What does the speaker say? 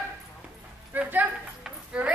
River jump. River.